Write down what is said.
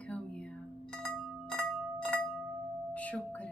Comb you.